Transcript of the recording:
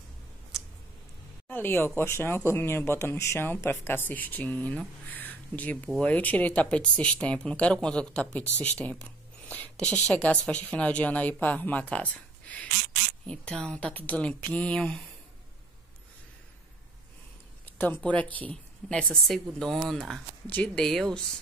Ali, ó, o colchão que os meninos botam no chão pra ficar assistindo. De boa. Eu tirei tapete esses tempos. Não quero contar com o tapete esses tempos. Deixa chegar essa festa de final de ano aí pra arrumar a casa. Então, tá tudo limpinho. Tamo por aqui. Nessa segundona de Deus.